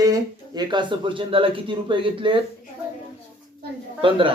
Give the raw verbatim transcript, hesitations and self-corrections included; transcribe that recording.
एका सफरचंदाला किती रुपये घेतलेत? पंधरा.